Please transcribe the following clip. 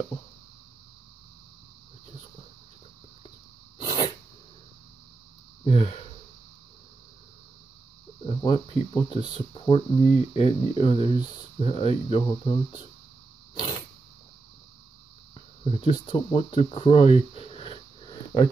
I just want her to come back. Yeah. I want people to support me and the others that I know about. I just don't want to cry. I